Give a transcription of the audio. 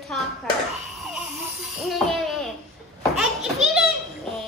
Talker. And if you didn't.